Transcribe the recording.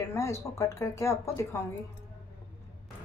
फिर मैं इसको कट करके आपको दिखाऊंगी।